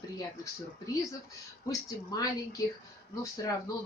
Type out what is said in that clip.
Приятных сюрпризов, пусть и маленьких, но все равно.